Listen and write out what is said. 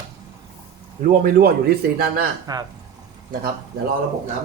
รั่วไม่รั่วอยู่ที่ซีลด้านหน้า ครับ นะครับเดี๋ยวรอระบบน้ำ